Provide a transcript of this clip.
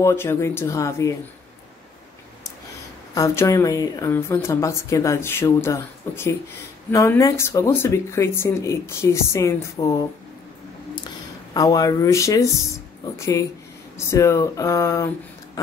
What you're going to have here. I've joined my front and back together at the shoulder. Okay, now next we're going to be creating a casing for our ruches. Okay, so.